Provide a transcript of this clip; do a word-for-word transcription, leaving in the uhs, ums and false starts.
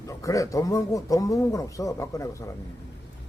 그래, 돈 모은 건, 돈 모은 건 없어, 박근혜 그 사람이.